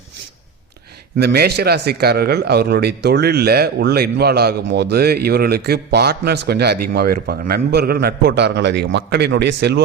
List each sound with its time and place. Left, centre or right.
1.2 s a man's voice: right